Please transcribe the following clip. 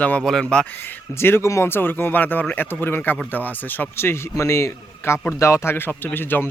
জামা বলেন বা যেরকম মন চায় ওরকম বানাতে পারবেন। এত পরিমাণ কাপড় দেওয়া আছে, সবচেয়ে মানে কাপড় দেওয়া থাকে সবচেয়ে বেশি।